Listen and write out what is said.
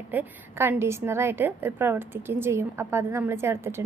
കണ്ടീഷണറായിട്ട് പ്രവർത്തിക്കുകയും ചെയ്യും. അപ്പോൾ അത് നമ്മൾ ചേർത്തിട്ടുണ്ട്.